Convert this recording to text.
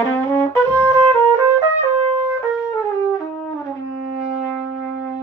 (no speech)